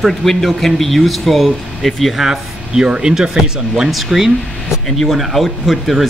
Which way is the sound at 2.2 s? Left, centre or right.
Centre.